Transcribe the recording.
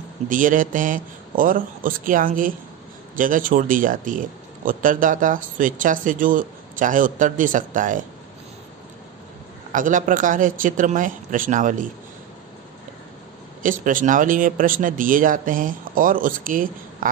दिए रहते हैं और उसके आगे जगह छोड़ दी जाती है। उत्तरदाता स्वेच्छा से जो चाहे उत्तर दे सकता है। अगला प्रकार है चित्रमय प्रश्नावली। इस प्रश्नावली में प्रश्न दिए जाते हैं और उसके।